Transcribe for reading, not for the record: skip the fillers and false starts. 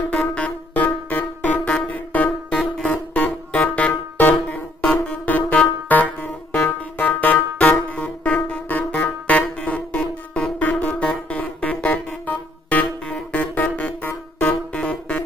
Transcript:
(no speech)